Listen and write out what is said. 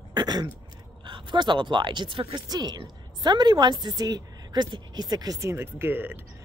Of course I'll oblige. It's for Christine. Somebody wants to see Christine. He said Christine looks good.